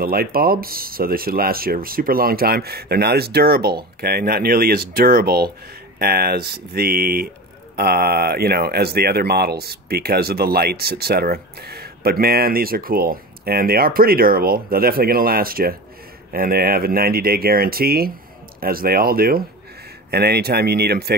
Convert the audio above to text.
The light bulbs, so they should last you a super long time. They're not as durable, okay? Not nearly as durable as the other models because of the lights, etc. But man, these are cool. And they are pretty durable. They're definitely going to last you. And they have a 90-day guarantee, as they all do. And anytime you need them fixed,